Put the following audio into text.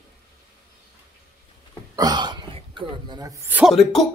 Oh my God, man. I fuck. So the cook.